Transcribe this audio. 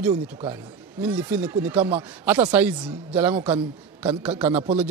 Unitukana. Mimi nilifeel ni kama hata saizi Jalango can apologize.